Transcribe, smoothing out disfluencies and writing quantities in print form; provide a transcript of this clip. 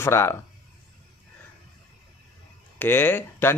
Referral. Oke, dan